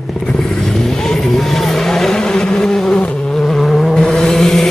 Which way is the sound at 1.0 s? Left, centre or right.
Centre.